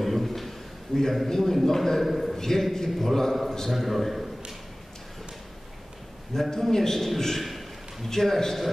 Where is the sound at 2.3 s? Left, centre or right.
Centre.